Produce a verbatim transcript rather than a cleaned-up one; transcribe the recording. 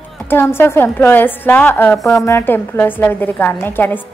Terms of employersලා permanent employersලා විදිහට ගන්න. ඒ කියන්නේ.